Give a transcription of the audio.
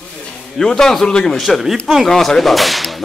U ターンする時も一緒やで。1分間は下げたらあかん。お前。